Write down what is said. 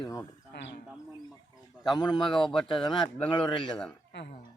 ನೋಡ್ರಿ. ತಮ್ಮನ ಮಗ ಒಬ್ಬ ಅದಾನ, ಬೆಂಗಳೂರಲ್ಲಿ ಅದಾನ.